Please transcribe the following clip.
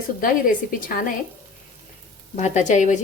सुद्धा ही रेसिपी छान आहे भाताच्या ऐवजी.